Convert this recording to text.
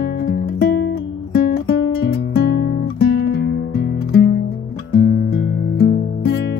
(no speech)